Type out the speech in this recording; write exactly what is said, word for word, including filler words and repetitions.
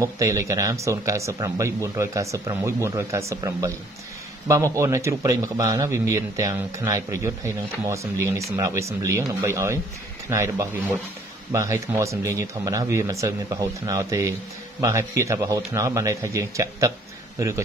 មុខ Telegram សូន្យប្រាំបួនប្រាំបី បួនកៅប្រាំមួយ បួនកៅប្រាំបី។ បាទបងប្អូនណា ជ្រូកព្រៃមួយក្បាលណា វាមានទាំងខ្នាយប្រយុទ្ធ ហើយនិងថ្មសំលៀងនេះសម្រាប់វាសំលៀង ដើម្បីឲ្យខ្នាយរបស់វាមុត។ បាទ ហើយថ្មសំលៀងយើងធម្មតាវាមិនសូវមានប្រហូតថ្នោតទេ។ បាទ ហើយពាក្យថាប្រហូតថ្នោតបានន័យថាយើងចាក់ទឹកឬក៏